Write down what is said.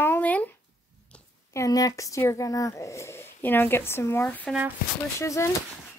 All in. And next you're gonna, you know, get some more FNAF plushes in.